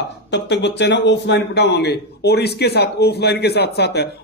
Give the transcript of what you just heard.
तब तक बच्चे ना ऑफलाइन पढ़ावांगे। और इसके साथ ऑफलाइन के साथ साथ।